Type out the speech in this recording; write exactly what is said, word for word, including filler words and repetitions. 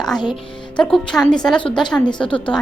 आहे. तर खूप छान दिसायला सुद्धा छान दिसत होतं.